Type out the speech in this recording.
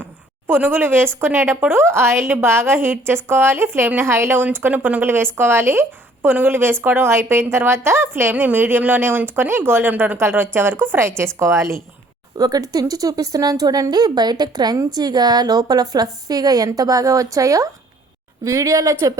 పునుగులు వేసుకునేటప్పుడు ఆయిల్ని బాగా హీట్ చేసుకోవాలి. ఫ్లేమ్ని హైలో ఉంచుకొని పునుగులు వేసుకోవాలి. పునుగులు వేసుకోవడం అయిపోయిన తర్వాత ఫ్లేమ్ని మీడియంలోనే ఉంచుకొని golden brown colour వచ్చే వరకు ఫ్రై చేసుకోవాలి. ఒకటి తుంచి చూపిస్తున్నాను చూడండి, బయట క్రంచీగా లోపల ఫ్లఫీగా ఎంత బాగా వచ్చాయో. వీడియోలో చెప్పిన.